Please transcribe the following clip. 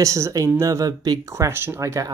This is another big question I get